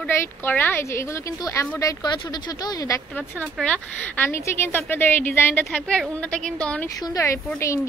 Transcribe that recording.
Embroidery করা, এই যে এগুলো কিন্তু এমব্রয়ডারি করা ছোট ছোট, যে দেখতে পাচ্ছেন আপনারা। আর নিচে কিন্তু আপনাদের এই ডিজাইনটা থাকবে। আর ওড়নাটা কিন্তু অনেক সুন্দর, আর পুরোটা।